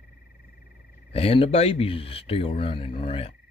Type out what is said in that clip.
And the babies is still running around.